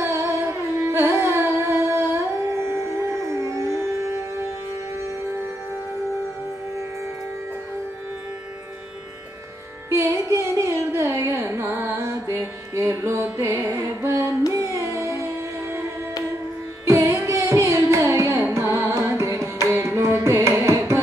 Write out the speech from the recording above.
ಏಕೆ ನಿರ್ದಯನಾದೆ ಎಲ್ಲೋ ದೇವನೇ, ಏಕೆ ನಿರ್ದಯನಾದೆ ಎಲ್ಲೋ ದೇವನೇ.